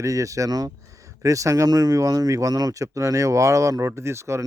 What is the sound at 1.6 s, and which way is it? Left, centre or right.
Speech, right.